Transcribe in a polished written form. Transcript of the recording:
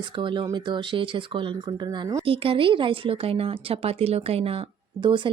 చేసుకోవాలో మీతో షేర్ చేసుకోవాలనుకుంటున్నాను. ఈ కర్రీ రైస్లోకైనా, చపాతీలోకైనా, దోశ.